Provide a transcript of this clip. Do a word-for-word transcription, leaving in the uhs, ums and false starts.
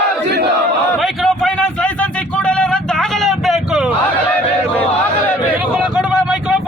Micro finance licence ಕೂಡಲೇ ರದ್ದು ಆಗಲೇಬೇಕು. ಕಿರುಕುಳ ಕೊಡುವ ಮೈಕ್ರೋ.